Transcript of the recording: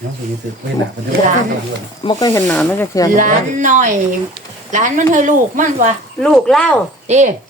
เนาะผมรู้สึกไม่หนักมันจะ บ่เคยเห็นหน้ามันจักเทื่อ หลานน้อย หลานมันให้ลูกมันวะ ลูกเล่า เอ้